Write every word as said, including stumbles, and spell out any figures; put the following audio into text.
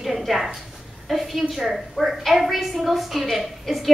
Debt. A future where every single student is given.